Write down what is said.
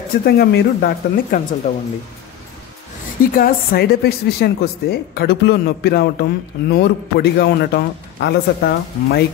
ఖచ్చితంగా మీరు డాక్టర్ని కన్సల్ట్ అవ్వండి. ఇక సైడ్ ఎఫెక్ట్స్ విషయానికి వస్తే కడుపులో నొప్పి రావటం, నోరు పొడిగా ఉండటం, అలసట,